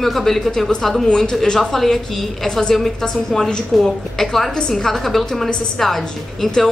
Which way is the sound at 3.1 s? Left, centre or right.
Centre.